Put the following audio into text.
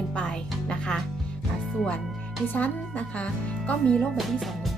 ไปนะคะส่วนดิฉันนะคะก็มีโลกใบที่สองเหมือน